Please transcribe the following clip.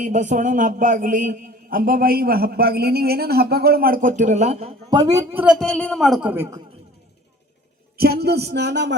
ಬಸವಣ್ಣನ ಹಬ್ಬ ಆಗ್ಲಿ, ಅಂಬಾಬಾಯಿ ಹಬ್ಬ ಆಗ್ಲಿ, ನೀವೇನೇನು ಹಬ್ಬಗಳು ಮಾಡ್ಕೋತಿರಲ್ಲ, ಪವಿತ್ರತೆಯಲ್ಲಿ ಮಾಡ್ಕೋಬೇಕು. ಚಂದ ಸ್ನಾನ.